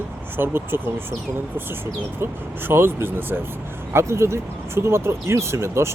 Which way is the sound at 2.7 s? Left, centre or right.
Right.